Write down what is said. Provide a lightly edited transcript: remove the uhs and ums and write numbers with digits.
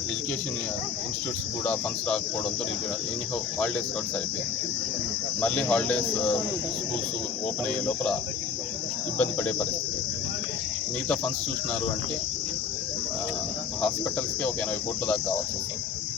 Education institutes కూడా funds రాకపోవడంతో నిలిపినారు. Anyhow holidays కాబట్టి సరిపోయింది. మళ్ళీ holidays schools open అయ్యే లోపల ఇబ్బంది పడే పరిస్థితి. మిగతా ఫండ్స్ చూసినారు అంటే హాస్పిటల్స్కే ఒక 80 కోట్ల దాకా కావాల్సి వస్తుంది.